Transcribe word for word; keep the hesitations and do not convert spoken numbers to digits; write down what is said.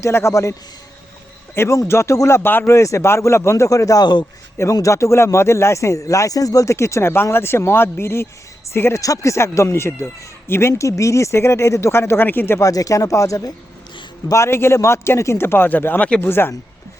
এলাকা বলেন, এবং যতগুলা বার রয়েছে বারগুলা বন্ধ করে দেওয়া হোক, এবং যতগুলা মদের লাইসেন্স, লাইসেন্স বলতে কিচ্ছু নয়, বাংলাদেশে মদ, বিড়ি, সিগারেট সব কিছু একদম নিষিদ্ধ। ইভেন কি বিড়ি সিগারেট এদের দোকানে দোকানে কিনতে পাওয়া যায়, কেন পাওয়া যাবে? বারে গেলে মদ কেন কিনতে পাওয়া যাবে, আমাকে বুঝান।